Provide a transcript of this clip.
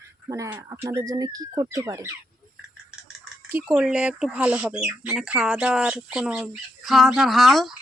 মানে আপনাদের জন্য কি করতে পারি, কি করলে একটু ভালো হবে? মানে খাওয়া দাওয়ার কোনো খাওয়া দাওয়ার হাল।